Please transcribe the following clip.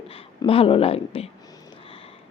ভালো লাগবে।